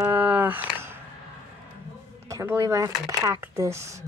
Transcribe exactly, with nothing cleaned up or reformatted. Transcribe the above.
Uh, can't believe I have to pack this.